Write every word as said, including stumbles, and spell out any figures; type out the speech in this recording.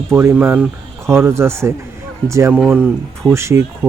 পরিমাণ খরচ আছে, যেমন ফুসি।